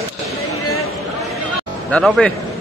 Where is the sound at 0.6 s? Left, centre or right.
Left.